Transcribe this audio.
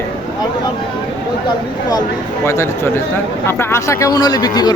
45 45 না? আপনার আশা কেমন হলে বিক্রি করবেন?